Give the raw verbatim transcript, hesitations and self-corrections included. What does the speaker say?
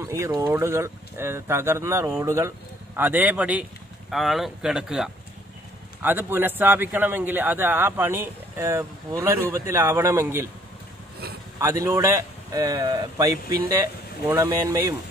ഈ റോഡുകൾ, തകർന്ന റോഡുകൾ അതേപടി ആണ് കിടക്കുക. അത് പുനഃസ്ഥാപിക്കണമെങ്കിൽ, അത് ആ പണി പൂർണ്ണ രൂപത്തിലാവണമെങ്കിൽ അതിലൂടെ പൈപ്പിന്റെ ഗുണമേന്മയും.